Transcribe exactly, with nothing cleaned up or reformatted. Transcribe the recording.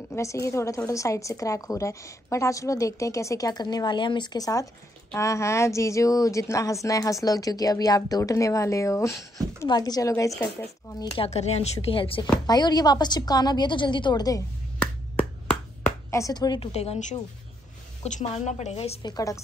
वैसे ये थोड़ा थोड़ा साइड से क्रैक हो रहा है, बट आज चलो देखते हैं कैसे क्या करने वाले हैं हम इसके साथ। हाँ हाँ जीजू, जितना हंसना है हंस लो, क्योंकि अभी आप टूटने वाले हो। बाकी चलो गाइस करते हैं। तो हम ये क्या कर रहे हैं अंशु की हेल्प से भाई, और ये वापस चिपकाना भी है तो जल्दी तोड़ दे, ऐसे थोड़ी टूटेगा अंशु, कुछ मारना पड़ेगा इस पर कड़क।